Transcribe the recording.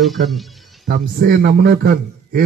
Kan tamse namno kan.